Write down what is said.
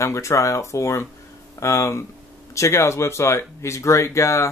I'm going to try out for him. Check out his website. He's a great guy.